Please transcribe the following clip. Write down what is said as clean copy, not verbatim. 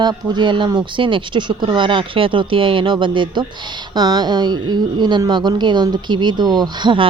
ಪೂಜೆ ಎಲ್ಲ ಮುಗಿಸಿ ನೆಕ್ಸ್ಟು ಶುಕ್ರವಾರ ಅಕ್ಷಯ ತೃತೀಯ ಏನೋ ಬಂದಿತ್ತು. ನನ್ನ ಮಗನಿಗೆ ಇದೊಂದು ಕಿವಿದು.